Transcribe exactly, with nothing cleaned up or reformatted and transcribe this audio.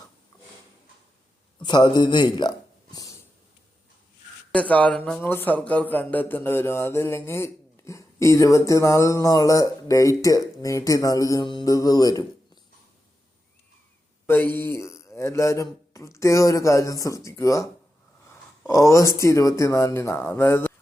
സാധ്യതയില്ല. കാരണങ്ങൾ സർക്കാർ കണ്ടെത്തേണ്ടി വരും. അതല്ലെങ്കിൽ ഇരുപത്തിനാലിനുള്ള ഡേറ്റ് നീട്ടി നൽകേണ്ടത് വരും. ഇപ്പം ഈ എല്ലാവരും പ്രത്യേക ഒരു കാര്യം ശ്രദ്ധിക്കുക. ഓഗസ്റ്റ് ഇരുപത്തിനാലിന്, അതായത്.